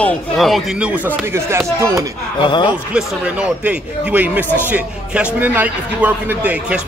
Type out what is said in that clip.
Only thing new is us niggas that's doing it. My flow's glycerin all day. You ain't missing shit. Catch me tonight if you work in the day. Catch